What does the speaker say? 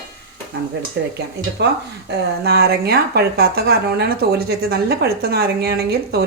നമുക്ക് എടുത്ത് വെക്കാം. ഇതിപ്പോൾ നാരങ്ങ പഴുക്കാത്ത കാരണം കൊണ്ടാണ് തോല് ചെത്തി. നല്ല പഴുത്ത നാരങ്ങയാണെങ്കിൽ തോല്.